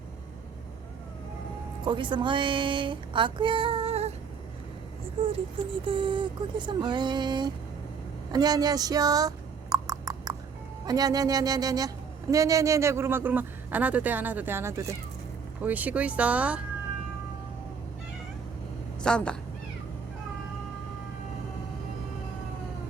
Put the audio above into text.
거기서 뭐해? 아구야. 아이고, 우리 이쁜이들 거기서 뭐해? 아니야, 아니야, 쉬어. 아니야, 아니야, 아니야, 아니야, 아니야, 아니야, 아니야, 아니야, 아니야, 아니야, 구름아, 구름아. 안 와도 돼, 안 와도 돼, 안 와도 돼. 거기 쉬고 있어. 싸운다.